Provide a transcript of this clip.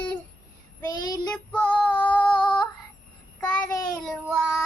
വെയില് പോ കരയിൽ വാ.